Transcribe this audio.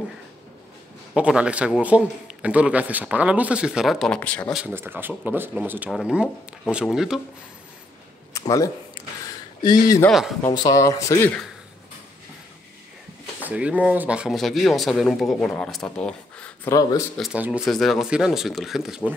O con Alexa y Google Home. Entonces lo que hace es apagar las luces y cerrar todas las persianas, en este caso. ¿Lo ves? Lo hemos hecho ahora mismo. Un segundito. ¿Vale? Y nada, vamos a seguir. Seguimos, bajamos aquí, vamos a ver un poco. Bueno, ahora está todo cerrado, ¿ves? Estas luces de la cocina no son inteligentes. Bueno.